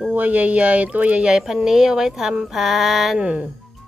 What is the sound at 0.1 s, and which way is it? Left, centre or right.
Speech, right.